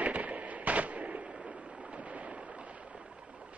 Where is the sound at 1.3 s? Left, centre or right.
Centre.